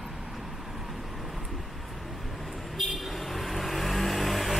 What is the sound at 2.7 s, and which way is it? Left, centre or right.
Vehicle, centre.